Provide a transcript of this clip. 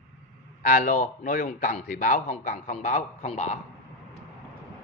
Alo, nói chung cần thì báo, không cần không báo, không bỏ.